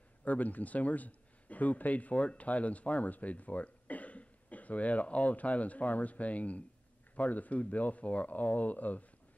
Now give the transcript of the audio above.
Urban consumers. Who paid for it? Thailand's farmers paid for it. So we had all of Thailand's farmers paying part of the food bill for all of